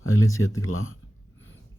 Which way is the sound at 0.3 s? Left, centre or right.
Centre.